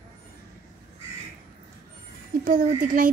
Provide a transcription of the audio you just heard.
இப்போ இதை ஊற்றிக்கலாம்.